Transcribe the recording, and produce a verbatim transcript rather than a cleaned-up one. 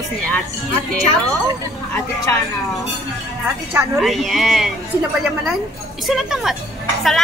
Ni Ate Deo, Ate Channel. Ate Channel? Ayan. Sino ba yamanan? Isa lang tamat. Salamat.